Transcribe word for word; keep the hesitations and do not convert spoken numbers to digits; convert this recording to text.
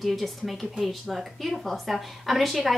Do just to make your page look beautiful. So I'm gonna show you guys.